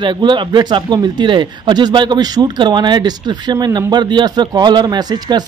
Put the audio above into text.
Regular updates आपको मिलती रहे। और जिस भाई को भी शूट करवाना है, डिस्क्रिप्शन में नंबर दिया, उस पर कॉल और मैसेज कर।